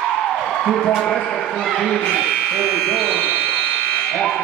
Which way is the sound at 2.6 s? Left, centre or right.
Centre.